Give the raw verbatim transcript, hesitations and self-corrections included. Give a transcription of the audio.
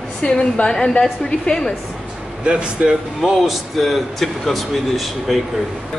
Cinnamon bun, and that's really famous. That's the most uh, typical Swedish bakery.